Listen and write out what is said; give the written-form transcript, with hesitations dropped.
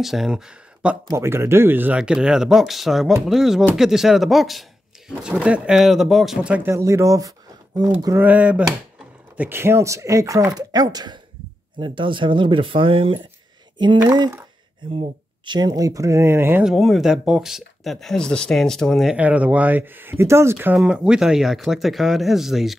But what we've got to do is get it out of the box. So what we'll do is we'll get this out of the box. So with that out of the box, we'll take that lid off. We'll grab the Count's aircraft out, and it does have a little bit of foam in there, and we'll gently put it in our hands. We'll move that box that has the stand still in there out of the way. It does come with a collector card, as these